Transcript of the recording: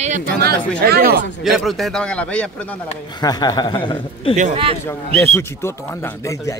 Yo le pregunté si estaban en la Bella, pero no anda la Bella. De su chitoto andan, desde